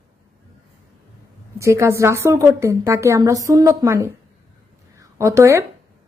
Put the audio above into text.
যে কাজ রাসূল করতেন তাকে আমরা সুন্নত মানি। অতএব